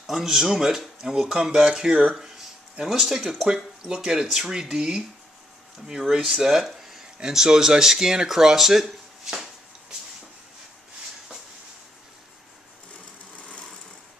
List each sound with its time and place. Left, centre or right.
0.0 s speech: centre
13.4 s lawn mower: left